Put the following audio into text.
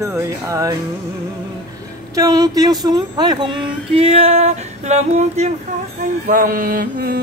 Đời anh. Trong tiếng súng hai hùng kia là muôn tiếng hát anh vòng.